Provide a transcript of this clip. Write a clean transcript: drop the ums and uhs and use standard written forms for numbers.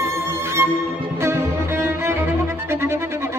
(no speech)